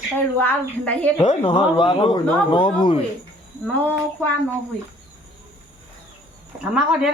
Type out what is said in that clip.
এই ৰোৱা দাহিয়ে। হেই নহয়, ৰোৱাটো ন ভূঁই। ন খোৱা ন ভূঁই। আমাৰ আকৌ।